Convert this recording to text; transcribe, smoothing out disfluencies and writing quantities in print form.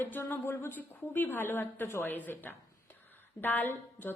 জন্য বলবো যে খুবই ভালো একটা চয়েস এটা। ডাল।